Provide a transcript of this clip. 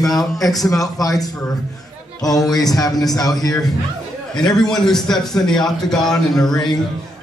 Out, X Amount Fights for always having us out here. And everyone who steps in the octagon and the ring.